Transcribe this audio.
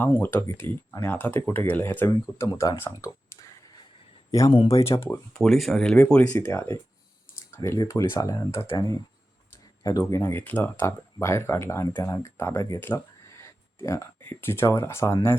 होतं किती आणि आता ते कुठे गेलं ह्याचं मी उत्तम उदाहरण सांगतो. ह्या मुंबईच्या police, railway police इथे आले. रेल्वे पोलीस आल्यानंतर त्यांनी या दोघींना घेतलं, बाहेर काढलं आणि त्यांना ताब्यात घेतलं. तिच्यावर असा अन्याय.